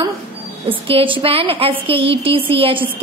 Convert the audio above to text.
Sketch pen, SKETCH।